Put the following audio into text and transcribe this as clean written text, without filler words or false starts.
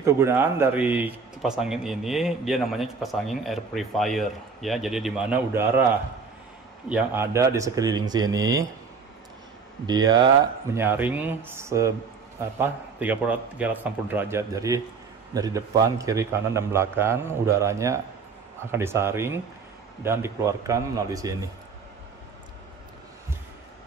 Kegunaan dari kipas angin ini, dia namanya kipas angin air purifier ya. Jadi di mana udara yang ada di sekeliling sini dia menyaring 360 derajat. Jadi dari depan, kiri, kanan, dan belakang udaranya akan disaring dan dikeluarkan melalui sini.